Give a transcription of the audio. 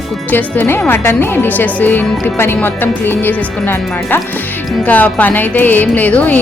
Cook చేస్తూనే మటన్ని dishes ఇంటి పని మొత్తం క్లీన్ చేసేసుకున్నాను అనమాట. ఇంకా పని అయితే ఏం లేదు.